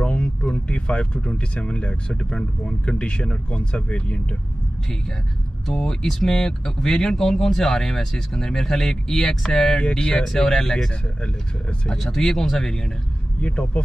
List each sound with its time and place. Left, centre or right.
0.0 s a sound: left
0.7 s speech: left
5.7 s speech: centre
9.8 s speech: left
10.2 s speech: centre
12.0 s speech: centre
13.4 s speech: left